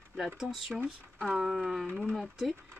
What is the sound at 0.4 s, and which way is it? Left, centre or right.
Speech, centre.